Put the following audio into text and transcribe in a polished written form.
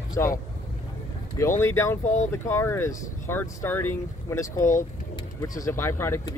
So the only downfall of the car is hard starting when it's cold, which is a byproduct of